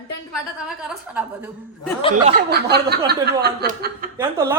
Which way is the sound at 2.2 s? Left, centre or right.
Right.